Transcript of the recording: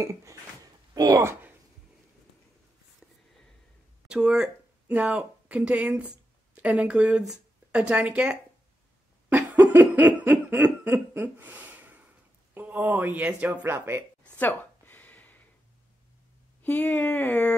Oh. Tour now contains and includes a tiny cat. Oh yes, you're fluffy. So here.